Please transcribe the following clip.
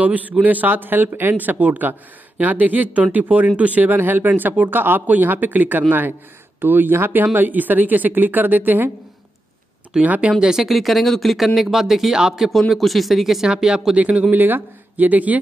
24x7 help and support का। यहाँ देखिए 24x7 help and support का आपको यहाँ पे क्लिक करना है। तो यहाँ पे हम इस तरीके से क्लिक कर देते हैं। तो यहाँ पे हम जैसे क्लिक करेंगे तो क्लिक करने के बाद देखिए आपके फ़ोन में कुछ इस तरीके से यहाँ पे आपको देखने को मिलेगा। ये देखिए।